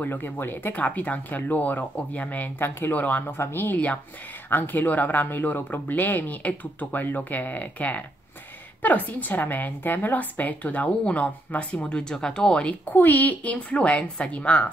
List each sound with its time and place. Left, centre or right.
0.0 s speech: left
3.3 s speech: left
3.7 s speech: left
12.0 s speech: centre
12.9 s speech: left